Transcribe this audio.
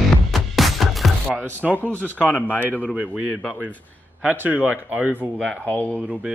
Right, the snorkel's just kind of made a little bit weird, but we've had to like oval that hole a little bit.